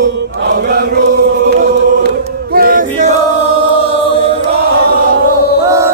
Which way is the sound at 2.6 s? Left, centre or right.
Right.